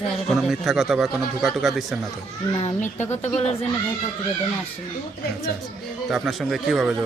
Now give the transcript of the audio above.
কোনো মিথ্যা কথা বা কোনো ধোকা টোকা দিচ্ছেন না তো? না, মিথ্যা কথা বলার জন্য ভাই প্রতিবেদনে আসেনি। আচ্ছা আচ্ছা, তো আপনার সঙ্গে কিভাবে?